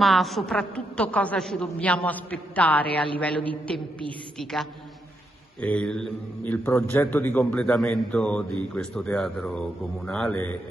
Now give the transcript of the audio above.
Ma soprattutto cosa ci dobbiamo aspettare a livello di tempistica? Il progetto di completamento di questo teatro comunale